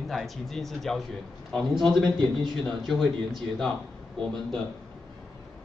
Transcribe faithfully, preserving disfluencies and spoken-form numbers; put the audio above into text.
台情境式教学。好，您从这边点进去呢，就会连接到我们的。